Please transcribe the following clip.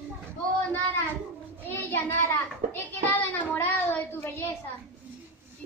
Oh, Nara, ella Nara, he quedado enamorado de tu belleza.